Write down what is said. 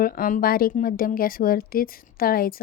बारीक मध्यम गॅसवरतीच तळायचं.